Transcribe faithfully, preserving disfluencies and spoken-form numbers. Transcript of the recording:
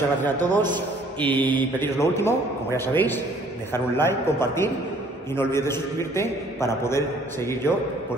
Muchas gracias a todos y pediros lo último, como ya sabéis, dejar un like, compartir y no olvides de suscribirte para poder seguir yo por